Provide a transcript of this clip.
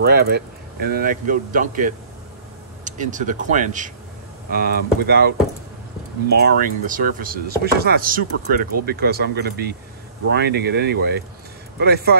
Grab it, and then I can go dunk it into the quench without marring the surfaces, which is not super critical because I'm going to be grinding it anyway. But I thought,